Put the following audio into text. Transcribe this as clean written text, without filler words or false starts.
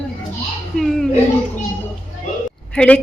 ಹಳೆ.